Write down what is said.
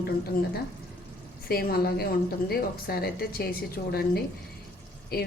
ఉంటుంది కదా, సేమ్ అలాగే ఉంటుంది. ఒకసారి అయితే చేసి చూడండి. ఈ